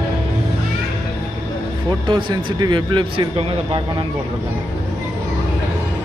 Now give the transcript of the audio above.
Photo sensitive epilepsy இருக்கவங்க இதை பார்க்கணும்னு போட்டிருக்காங்க.